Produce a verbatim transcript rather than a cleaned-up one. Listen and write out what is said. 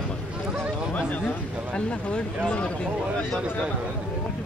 நல்லா ஹேர்ட் ஃபுல்லாக வருது.